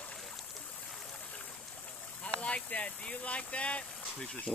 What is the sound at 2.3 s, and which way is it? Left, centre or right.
Speech, left.